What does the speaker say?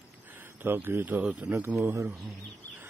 ताके ताप तनक मो हरहो।